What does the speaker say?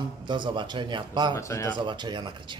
Do zobaczenia, pa i do zobaczenia na Krecie.